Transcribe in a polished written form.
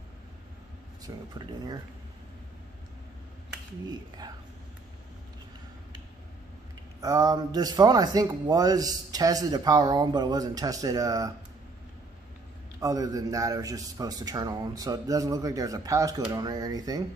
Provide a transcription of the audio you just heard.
So I'm gonna put it in here. Yeah. This phone, I think, was tested to power on, but it wasn't tested other than that. It was just supposed to turn on. So it doesn't look like there's a passcode on it or anything.